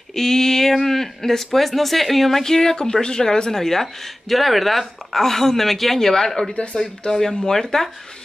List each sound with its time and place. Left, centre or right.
0.1 s speech: centre
6.5 s speech: left
7.1 s speech: centre